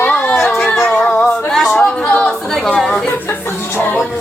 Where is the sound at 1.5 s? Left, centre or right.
Centre.